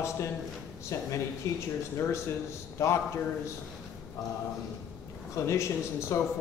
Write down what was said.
Boston, sent many teachers, nurses, doctors, clinicians, and so forth.